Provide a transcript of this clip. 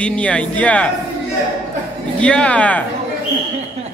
Senior, ingia. Ingia.